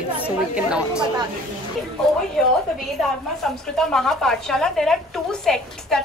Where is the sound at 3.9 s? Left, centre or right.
Centre.